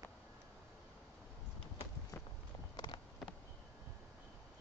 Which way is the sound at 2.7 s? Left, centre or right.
Left.